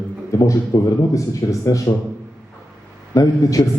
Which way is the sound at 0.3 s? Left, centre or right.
Left.